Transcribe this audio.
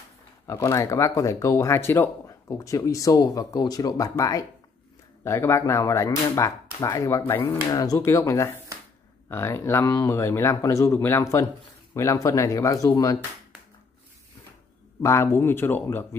Ở con này các bác có thể câu hai chế độ, câu chế độ ISO và câu chế độ bạt bãi. Đấy, các bác nào mà đánh bạt bãi thì các bác đánh rút cái gốc này ra. Đấy, 5, 10, 15, con này zoom được 15 phân. 15 phân này thì các bác zoom 3 40 chế độ cũng được.